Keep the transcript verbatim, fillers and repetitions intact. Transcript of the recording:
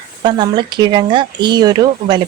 അപ്പം നമ്മൾ കിഴങ്ങ് ഈ ഒരു വലി.